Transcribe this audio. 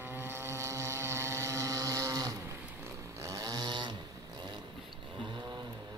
(no speech)